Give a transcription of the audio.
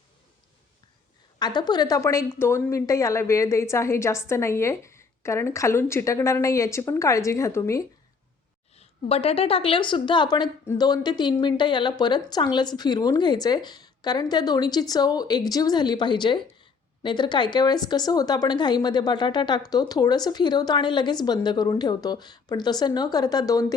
आता परत आपण 1-2 मिनटं याला वेळ द्यायचा आहे, जास्त नाही आहे, कारण खालून चिटकणार नाही याची पण काळजी घ्या तुम्ही. बटाटा टाकल्यावर सुद्धा आपण 2 ते 3 मिनटं याला परत चांगलंच फिरवून घ्यायचं आहे, कारण त्या दोन्हीची चव एकजीव झाली पाहिजे. नाहीतर काय काय वेळेस कसं होतं, आपण घाईमध्ये बटाटा टाकतो, थोडंसं फिरवतो आणि लगेच बंद करून ठेवतो, पण तसं न करता 2 ते